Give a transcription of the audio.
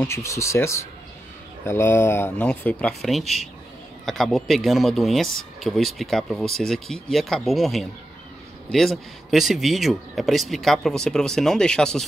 Tive sucesso, ela não foi para frente, acabou pegando uma doença que eu vou explicar para vocês aqui e acabou morrendo, beleza? Então esse vídeo é para explicar para você não deixar suas